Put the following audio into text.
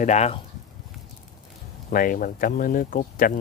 Đã này mình chấm với nước cốt chanh.